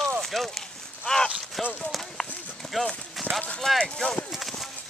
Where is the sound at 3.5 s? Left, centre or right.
Centre.